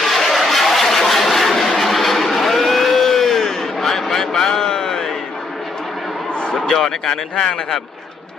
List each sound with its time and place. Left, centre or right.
0.0 s vehicle: centre
1.8 s a sound: centre; by 5.1 s left
6.7 s speech: centre